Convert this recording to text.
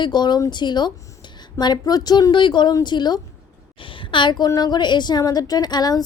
গরম ছিল, মানে প্রচণ্ডই গরম ছিল। আর কোন্নগরে এসে আমাদের ট্রেন অ্যালাউন্স।